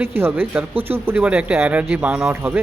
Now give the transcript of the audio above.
কি হবে, তার প্রচুর পরিমাণে একটা energy burn out হবে।